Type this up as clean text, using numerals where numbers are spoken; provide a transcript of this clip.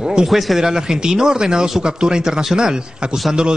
Un juez federal argentino ha ordenado su captura internacional, acusándolo